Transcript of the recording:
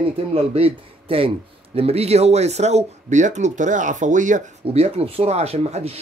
تملى البيض تاني. لما بيجي هو يسرقه بياكله بطريقة عفوية وبياكله بسرعة عشان ما حدش.